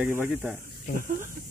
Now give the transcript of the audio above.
Lagi pa kita.